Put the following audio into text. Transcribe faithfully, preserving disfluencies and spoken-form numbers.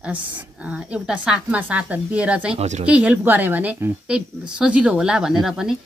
एउटा साथमा साथ दिएर चाहिँ केही हेल्प गरे भने त्यही सजिलो होला भनेर पनि।